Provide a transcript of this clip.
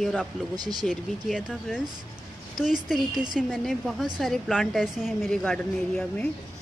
और आप लोगों से शेयर भी किया था फ्रेंड्स। तो इस तरीके से मैंने बहुत सारे प्लांट ऐसे हैं मेरे गार्डन एरिया में।